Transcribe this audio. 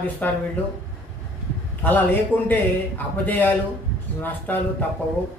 సాధిస్తారు వీళ్ళు. అలా లేకుంటే అపజయాలు, నష్టాలు తప్పవు.